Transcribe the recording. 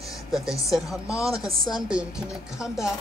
That they said, Harmonica Sunbeam, can you come back?